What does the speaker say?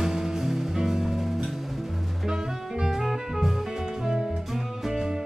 (no speech)